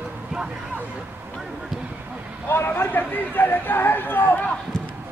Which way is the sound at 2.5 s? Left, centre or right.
Left.